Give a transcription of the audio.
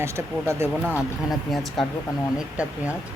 পেঁয়াজটা পুরোটা দেবো না, আধখানা পেঁয়াজ কাটবো, কারণ অনেকটা পেঁয়াজ।